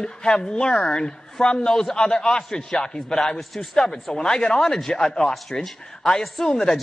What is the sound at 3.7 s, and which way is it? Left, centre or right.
A woman's voice, centre.